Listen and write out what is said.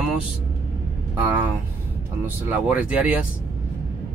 Vamos a nuestras labores diarias.